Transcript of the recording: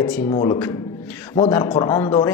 Мулк. Мо дар Қуръон дорем.